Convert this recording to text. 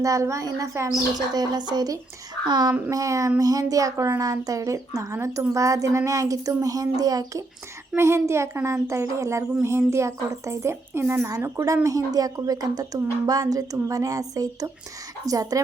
ಅಲ್ವಾ, ಇನ್ನು ಫ್ಯಾಮಿಲಿ ಜೊತೆ ಎಲ್ಲ ಸೇರಿ ಮೆಹಂದಿ ಹಾಕೊಳ್ಳೋಣ ಅಂತ ಹೇಳಿ, ನಾನು ತುಂಬ ದಿನವೇ ಆಗಿತ್ತು ಮೆಹಂದಿ ಹಾಕಿ, ಮೆಹಂದಿ ಹಾಕೋಣ ಅಂತ ಹೇಳಿ ಎಲ್ಲರಿಗೂ ಮೆಹಂದಿ ಹಾಕ್ಕೊಡ್ತಾಯಿದ್ದೆ. ಇನ್ನು ನಾನು ಕೂಡ ಮೆಹಂದಿ ಹಾಕ್ಕೋಬೇಕಂತ ತುಂಬ ಅಂದರೆ ತುಂಬಾ ಆಸೆ ಇತ್ತು. ಜಾತ್ರೆ.